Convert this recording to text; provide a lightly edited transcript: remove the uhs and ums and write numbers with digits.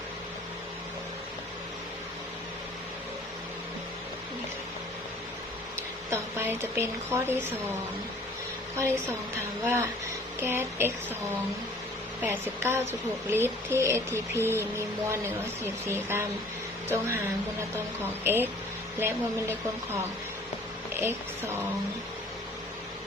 ต่อไปจะเป็นข้อที่ 2 ข้อที่ 2 ถามว่าแก๊ส X 2 89.6 ลิตรที่ STP มีมวล 144 กรัม จงหามวลอะตอมของ X และมวลโมเลกุลของ X 2